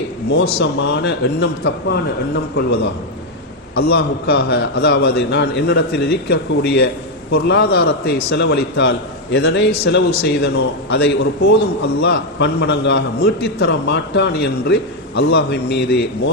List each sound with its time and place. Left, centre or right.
0.6 s a man's voice: left
3.8 s a man's voice: left